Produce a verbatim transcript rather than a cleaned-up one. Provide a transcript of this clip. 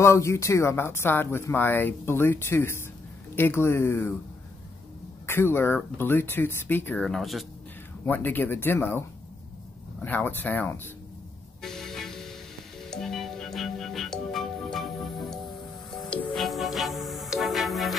Hello YouTube, I'm outside with my Bluetooth Igloo cooler Bluetooth speaker, and I was just wanting to give a demo on how it sounds.